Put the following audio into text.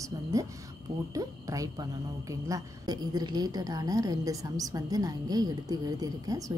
வந்து போட்டு ட்ரை பண்ணணும், ஓகேங்களா? இது ரிலேட்டடான ரெண்டு சம்ஸ் வந்து நான் இங்கே எடுத்து எழுதியிருக்கேன். ஸோ.